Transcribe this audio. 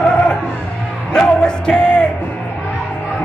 No escape!